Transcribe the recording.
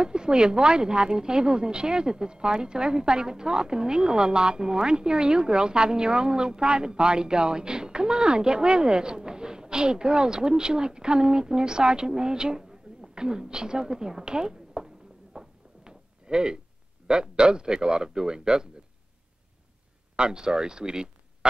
Purposely avoided having tables and chairs at this party so everybody would talk and mingle a lot more, and here are you girls having your own little private party going. Come on, get with it. Hey, girls, wouldn't you like to come and meet the new Sergeant Major? Come on, she's over there, okay? Hey, that does take a lot of doing, doesn't it? I'm sorry, sweetie.